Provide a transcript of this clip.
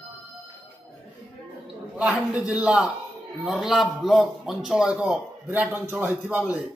କଳାହାଣ୍ଡି ଜିଲ୍ଲା ନର୍ଲା ବ୍ଲକ ଅଞ୍ଚଳ ଏକ ବିରାଟ ଅଞ୍ଚଳ ହେଇଥିବା ବେଳେ।